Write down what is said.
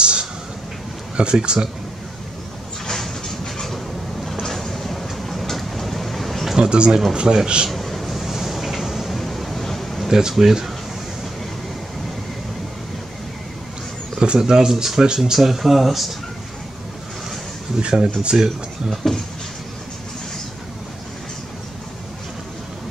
Affects it. Oh, it doesn't even flash. That's weird. If it does, it's flashing so fast we can't even see it.